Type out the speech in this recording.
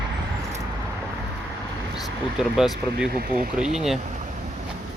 Скутер без пробігу по Україні.